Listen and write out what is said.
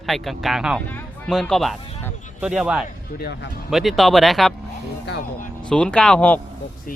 ไทยกลางๆเฮาหมื่นกว่าบาท ครับ ตัวเดียวไว้ ตัวเดียวครับ เบอร์ติดต่อเบอร์ใดครับ 096 096 64